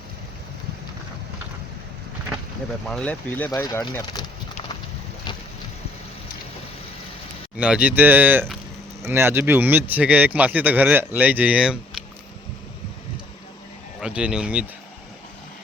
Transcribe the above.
લે ભાઈ, પાણી લે, પી લે ભાઈ, ગાડી નહીં આપતો. ને હજી તે ને હજુ બી ઉમ્મીદ છે કે એક માછલી તો ઘરે લઈ જઈએ એમ. હજુ એની ઉમ્મીદ.